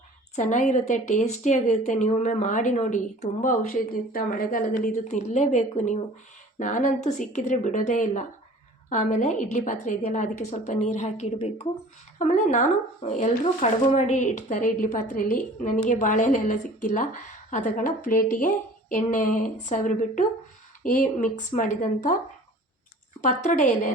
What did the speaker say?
ಚೆನ್ನಾಗಿರುತ್ತೆ, ಟೇಸ್ಟಿಯಾಗಿರುತ್ತೆ. ನೀವೊಮ್ಮೆ ಮಾಡಿ ನೋಡಿ, ತುಂಬ ಔಷಧಿಯುಕ್ತ. ಮಳೆಗಾಲದಲ್ಲಿ ಇದು ತಿನ್ನಲೇಬೇಕು ನೀವು. ನಾನಂತೂ ಸಿಕ್ಕಿದರೆ ಬಿಡೋದೇ ಇಲ್ಲ. ಆಮೇಲೆ ಇಡ್ಲಿ ಪಾತ್ರೆ ಇದೆಯಲ್ಲ, ಅದಕ್ಕೆ ಸ್ವಲ್ಪ ನೀರು ಹಾಕಿ ಇಡಬೇಕು. ಆಮೇಲೆ ನಾನು ಎಲ್ಲರೂ ಕಡುಬು ಮಾಡಿ ಇಡ್ತಾರೆ ಇಡ್ಲಿ ಪಾತ್ರೆಯಲ್ಲಿ, ನನಗೆ ಬಾಳೆ ಎಲೆ ಎಲ್ಲ ಸಿಕ್ಕಿಲ್ಲ. ಆದ ಕಾರಣ ಪ್ಲೇಟಿಗೆ ಎಣ್ಣೆ ಸವರಿಬಿಟ್ಟು ಈ ಮಿಕ್ಸ್ ಮಾಡಿದಂಥ ಪತ್ರೊಡೆ ಎಲೆ.